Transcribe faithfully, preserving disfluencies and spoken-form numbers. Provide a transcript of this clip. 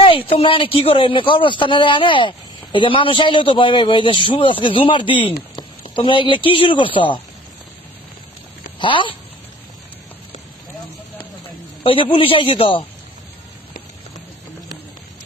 এই তোমরা এনে কি করো? এমনি কবরস্থানের এনে এই যে মানুষ আইলেও তো ভয় পাইবো। এই যে শু- আজকে জুমার দিন, তোমরা এগুলো কি শুরু করছো? হ্যাঁ, ওই যে পুলিশ আইছে তো।